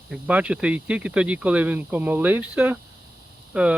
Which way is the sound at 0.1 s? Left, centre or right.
Centre.